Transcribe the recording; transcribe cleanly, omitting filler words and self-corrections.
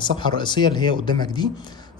الصفحة الرئيسية اللي هي قدامك دي.